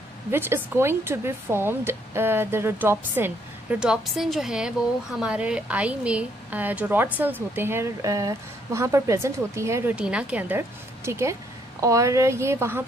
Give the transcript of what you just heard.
Which is going to be formed the rhodopsin. Rhodopsin जो है वो हमारे आई में जो रॉड सेल्स होते हैं वहाँ पर प्रेजेंट होती है रेटिना के अंदर, ठीक है, और ये वहाँ।